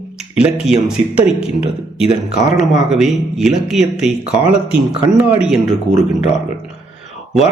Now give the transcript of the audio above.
இலக்கியம் சித்தரிக்கின்றது. இதன் காரணமாகவே இலக்கியத்தை காலத்தின் கண்ணாடி என்று கூறுகின்றார்கள்.